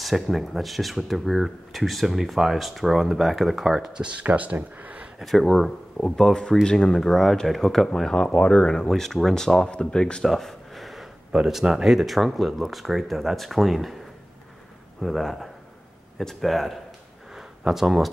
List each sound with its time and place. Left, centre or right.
0.0 s speech: centre
4.2 s speech: right
5.2 s speech: centre
9.7 s speech: centre
10.2 s a sound: centre
11.4 s speech: centre
15.0 s speech: centre
17.4 s a sound: centre